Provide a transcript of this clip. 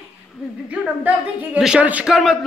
Günüm daldı ki. Dışarı çıkarmadılar.